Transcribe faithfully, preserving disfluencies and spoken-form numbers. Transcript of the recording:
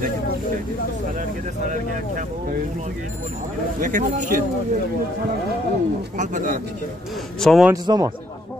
Somonchi somon.